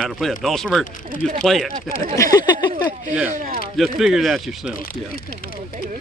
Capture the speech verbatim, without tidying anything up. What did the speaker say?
How to play a dulcimer? You just play it. Yeah, just figure it out yourself. Yeah.